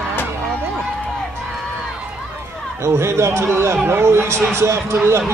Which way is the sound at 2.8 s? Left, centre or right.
Right.